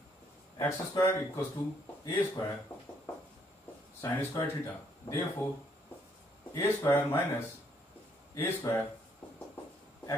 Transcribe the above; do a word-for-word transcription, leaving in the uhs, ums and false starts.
X square equals to a square sine square theta. Therefore, a square minus a square.